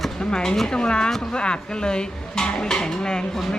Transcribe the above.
สมัยนี้ต้องล้างต้องสะอาดก็เลยไม่แข็งแรงคนไม่